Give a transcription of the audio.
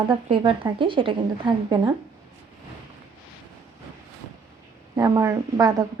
আলাদা ফ্লেভার থাকে, সেটা কিন্তু থাকবে না। আমার বাঁধাকপি।